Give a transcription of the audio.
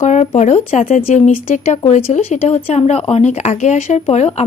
করার পরেও চাচা যে মিস্টেকটা করেছিল সেটা হচ্ছে আমরা অনেক আগে আসার পরেও।